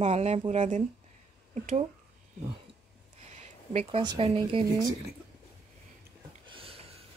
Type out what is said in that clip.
संभालना है पूरा दिन। उठो ब्रेकफास्ट करने के लिए।